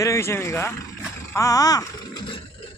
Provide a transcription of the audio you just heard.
వేరే విషయం ఇక.